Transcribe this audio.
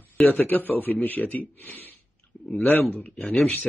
يتكفأ في المشية لا ينظر، يعني يمشي.